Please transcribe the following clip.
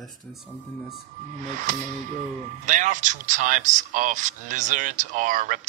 Something that's gonna make the money go. There are two types of lizard or reptile.